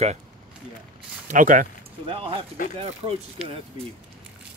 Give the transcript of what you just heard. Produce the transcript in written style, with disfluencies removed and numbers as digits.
Yeah. Okay. So that'll have to be, that approach is going to have to be.